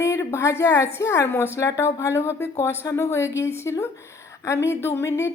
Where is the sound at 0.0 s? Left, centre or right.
Left.